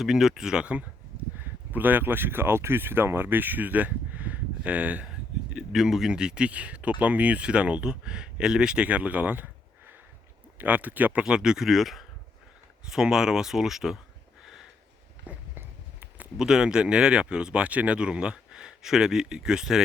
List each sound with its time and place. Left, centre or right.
0.0 s speech: centre; by 5.0 s right
5.5 s speech: centre; by 9.5 s right
10.6 s speech: right; by 14.0 s centre
14.4 s a sound: centre
16.4 s speech: centre